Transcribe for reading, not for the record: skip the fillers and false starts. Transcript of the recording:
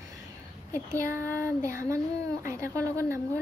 এতিয়া দেহা মানুহ আইতাকৰ লগত নামঘৰ।